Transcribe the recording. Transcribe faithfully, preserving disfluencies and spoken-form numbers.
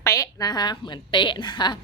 ป๊ะนะคะ เหมือนเป๊ะนะคะ